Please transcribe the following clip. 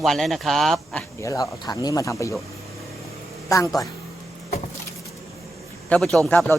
วันแล้วนะครับอ่ะเดี๋ยวเราเอาถังนี้มาทำประโยชน์ ตั้งก่อน ท่านผู้ชมครับเรา